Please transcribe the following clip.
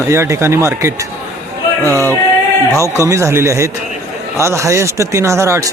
या ठिकाणी मार्केट भाव कमी झालेले आहेत. आज हायेस्ट 3800.